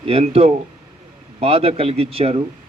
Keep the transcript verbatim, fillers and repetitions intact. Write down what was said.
ఎంతో బాధ కలిగించారు.